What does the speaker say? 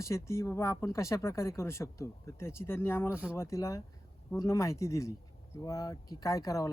शेती बाबा आपण कशा प्रकारे करू शकतो, तर त्याची त्यांनी आम्हाला सुरुवातीला पूर्ण माहिती दिली किंवा की काय करावं.